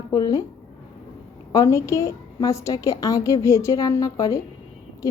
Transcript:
করলে। অনেকে মাছটাকে আগে ভেজে রান্না করে।